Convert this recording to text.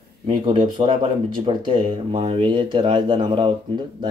మీకు రేపు సూరాయపాలెం బ్రిడ్జి పడితే మనం ఏదైతే రాజధాని అమరావతి ఉందో.